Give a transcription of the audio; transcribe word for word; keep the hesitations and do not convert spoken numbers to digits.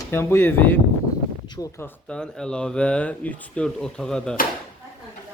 Yəni bu evi iki otaqdan əlavə üç dörd otağa da.